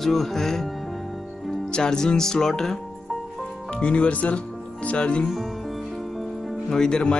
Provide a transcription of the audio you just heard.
जो है charging slot है, यूनिवर्सल चार्जिंग। और इधर।